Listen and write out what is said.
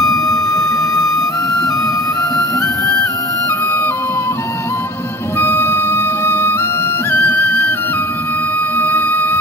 (no speech)